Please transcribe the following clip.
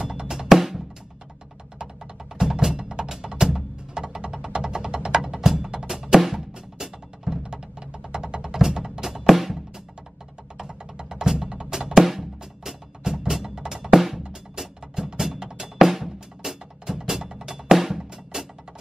(no speech)